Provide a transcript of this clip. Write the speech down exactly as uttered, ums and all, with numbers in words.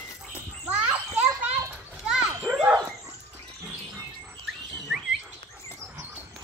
One, two, three, go.